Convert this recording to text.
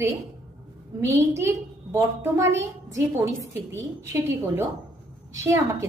মেয়েটির বর্তমানে যে পরিস্থিতি সেটি হলো, সে আমাকে